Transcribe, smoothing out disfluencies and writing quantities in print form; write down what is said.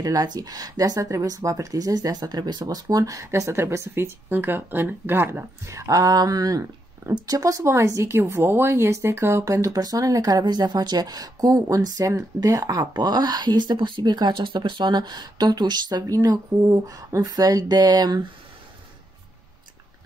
Relații. De asta trebuie să vă avertizez, de asta trebuie să vă spun, de asta trebuie să fiți încă în gardă. Ce pot să vă mai zic eu vouă este că pentru persoanele care aveți de-a face cu un semn de apă, este posibil ca această persoană totuși să vină cu un fel de